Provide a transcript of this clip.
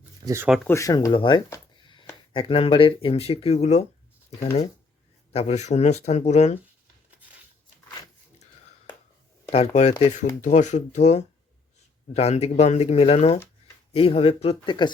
যে শর্ট কোশ্চেনগুলো হয়, 1 নম্বরের এমসিকিউগুলো এখানে, তারপরে শূন্যস্থান পূরণ, তারপরেতে শুদ্ধ অশুদ্ধ, ডান দিক বাম দিক মেলানো, এইভাবে প্রত্যেকটা।